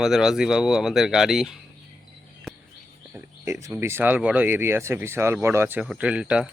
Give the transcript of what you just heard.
আমাদের অজিবাবু, আমাদের গাড়ি। বিশাল বড় এরিয়া আছে, বিশাল বড় আছে হোটেলটা।